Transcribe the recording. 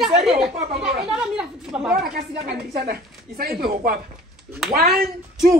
Isai hoko apa muroora. Muroora kasika kandichada. Isai hoko apa. 1 2.